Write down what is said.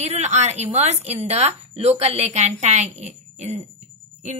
Are immersed in the local lake and tank. In